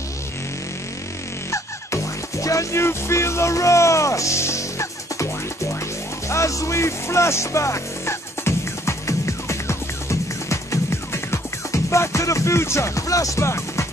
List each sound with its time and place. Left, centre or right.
1.5 s music: left